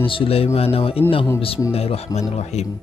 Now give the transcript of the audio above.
Sulaimana wa innahu bismillahirrahmanirrahim.